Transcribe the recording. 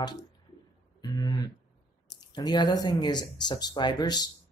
And the other thing is subscribers.